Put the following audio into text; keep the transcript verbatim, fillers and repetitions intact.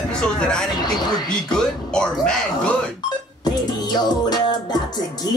Episodes that I didn't think would be good are mad good. Baby Yoda about to get.